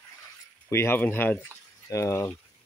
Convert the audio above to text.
We haven't had